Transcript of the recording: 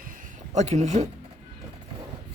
Akünüzü.